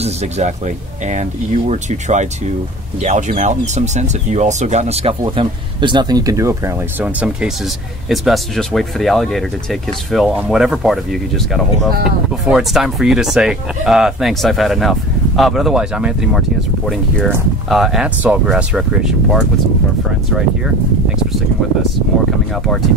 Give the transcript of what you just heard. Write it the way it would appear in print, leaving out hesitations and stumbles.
Exactly, and you were to try to gouge him out in some sense, if you also got in a scuffle with him, there's nothing you can do apparently. So in some cases, it's best to just wait for the alligator to take his fill on whatever part of you he just got a hold of before it's time for you to say, thanks, I've had enough. But otherwise, I'm Anthony Martinez reporting here at Sawgrass Recreation Park with some of our friends right here. Thanks for sticking with us. More coming up, RT.